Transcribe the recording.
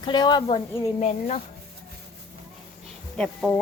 เขาเรียกว่าบน element เนาะ เดี๋ยวโป